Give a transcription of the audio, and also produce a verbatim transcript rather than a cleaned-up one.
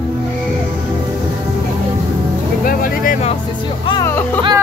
Tu peux pas avoir les mêmes, hein, c'est sûr. Oh.